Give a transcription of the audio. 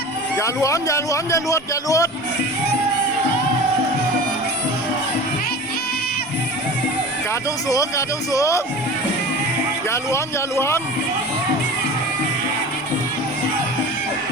อย่าหลวม อย่าหลวม อย่าหลุด อย่าหลุด การ์ดสูงๆ การ์ดสูงๆ อย่าหลวม อย่าหลวม